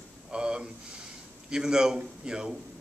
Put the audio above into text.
Even though, you know,